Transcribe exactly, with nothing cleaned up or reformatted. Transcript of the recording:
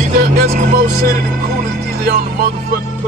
D J Eskimo City, the coolest D J on the motherfucking planet.